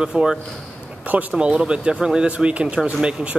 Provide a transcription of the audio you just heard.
Before, push them a little bit differently this week in terms of making sure.